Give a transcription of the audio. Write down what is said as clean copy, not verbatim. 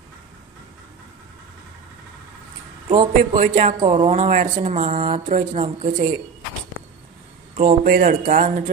ക്രോപ്പിൽ പോയിട്ട് ആ കൊറോണ വൈറസിനെ മാത്രമായിട്ട് നമുക്ക് ക്രോപ്പ് ചെയ്തെടുക്കാം. എന്നിട്ട്.